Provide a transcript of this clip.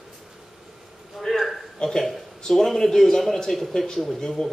I'm here. Okay, so what I'm going to do is I'm going to take a picture with Google.